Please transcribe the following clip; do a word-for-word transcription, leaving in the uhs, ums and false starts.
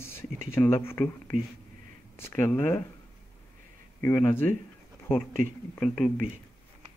Ithi jang laphudu B. Thikhala ebo naji forty equal to B.